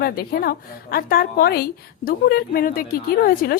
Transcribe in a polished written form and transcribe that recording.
দেখে নাও। আর তারপরেই দুপুরের মেনুতে কি কি রয়েছিল।